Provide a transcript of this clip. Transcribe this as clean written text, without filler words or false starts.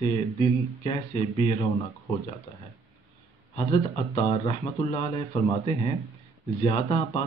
से दिल कैसे बेरौनक हो जाता है। हज़रत अत्तार रहमतुल्लाह अलैह फरमाते हैं, ज़्यादा।